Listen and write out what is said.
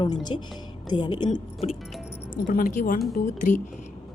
నుంచి తీయాలి. ఇప్పుడు మనకి 1 2 3.